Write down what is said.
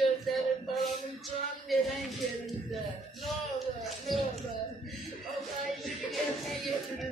Göndərin balamın can verən yerində. Nə olar, nə olar. O xahişimi yerinə yetirin.